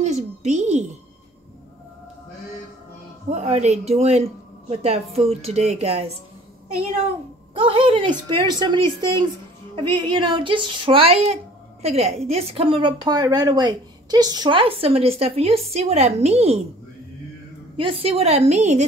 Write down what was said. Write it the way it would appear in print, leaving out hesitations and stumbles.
This bee. What are they doing with our food today, guys? And you know, go ahead and experience some of these things. If you know, just try it. Look at that. This coming apart right away. Just try some of this stuff and you'll see what I mean. You'll see what I mean.